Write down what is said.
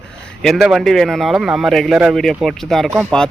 எந்த வண்டி வேணும்னாலும் நம்ம ரெகுலராக வீடியோ போட்டு தான் இருக்கோம். பார்த்து.